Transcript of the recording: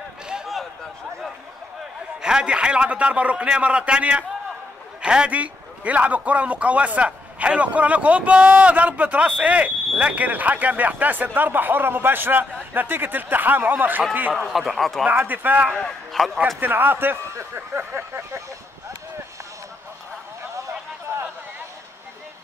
هادي هيلعب الضربة الركنيه مرة ثانية. هادي يلعب الكره المقوسه، حلوة الكره لك، هوبا ضربه راس إيه، لكن الحكم بيحتسب ضربه حره مباشرة نتيجة التحام عمر خبيب مع الدفاع كابتن عاطف.